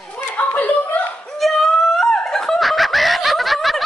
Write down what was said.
ເອົາໄປລຸມແລ້ວ. ຢ່າ.